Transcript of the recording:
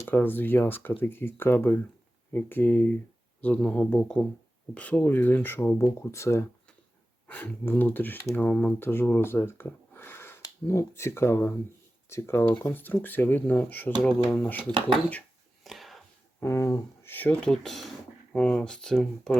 Така зв'язка, такий кабель, який з одного боку упсовий, з іншого боку це внутрішнього монтажу розетка. Ну, цікава конструкція. Видно, що зроблено на швидкоруч. Що тут з цим?